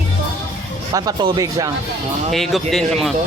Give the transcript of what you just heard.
Pampatubig siya. Higop din sa mga.